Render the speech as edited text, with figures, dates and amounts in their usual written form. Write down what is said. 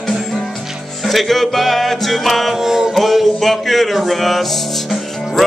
Say goodbye to my old bucket of rust.